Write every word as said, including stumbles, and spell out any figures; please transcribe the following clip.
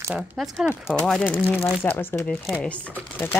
So that's kinda cool. I didn't realize that was gonna be the case. But that